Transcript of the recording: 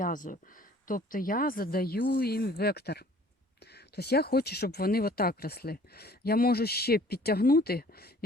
Тобто я задаю їм вектор. Тобто я хочу, щоб вони отак росли. Я можу ще підтягнути.